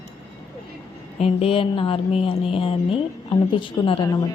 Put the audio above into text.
Indian army అని అనిపించుకున్నారన్నమాట.